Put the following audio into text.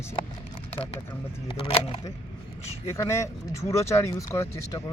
চারটাকে আমরা দিয়ে দেবো এর মধ্যে। এখানে ঝুড়ো চার ইউজ করার চেষ্টা করবেন।